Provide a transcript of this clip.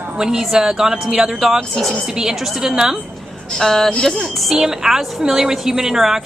When he's gone up to meet other dogs, he seems to be interested in them. He doesn't seem as familiar with human interaction.